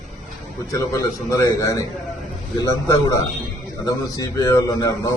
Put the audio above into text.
పుచ్చలపల్లి సుందరయ్య గాని వీళ్ళంతా కూడా అంతకుముందు సిపిఐ వాళ్ళు ఉన్నారు.